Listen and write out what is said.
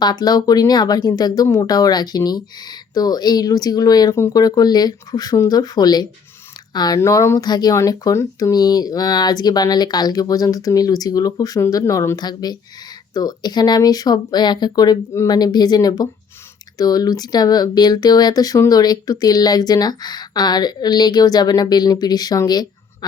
পাতলাও করিনি, আবার কিন্তু একদম মোটাও রাখিনি। তো এই লুচিগুলো এরকম করে করলে খুব সুন্দর ফোলে আর নরমও থাকে অনেকক্ষণ। তুমি আজকে বানালে কালকে পর্যন্ত তুমি লুচিগুলো খুব সুন্দর নরম থাকবে। তো এখানে আমি সব এক এক করে মানে ভেজে নেব। তো লুচিটা বেলতেও এত সুন্দর, একটু তেল লাগছে না আর লেগেও যাবে না বেলনি পিঁড়ির সঙ্গে।